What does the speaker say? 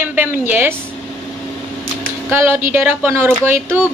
Tempe menjes. Kalau di daerah Ponorogo itu